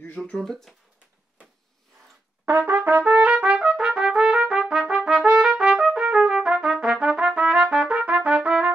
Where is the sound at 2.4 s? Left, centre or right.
Right.